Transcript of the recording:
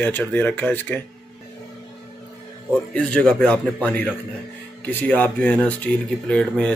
Hatcher दे रखा है इसके, और इस जगह पे आपने पानी रखना है। किसी आप जो है ना स्टील की प्लेट में,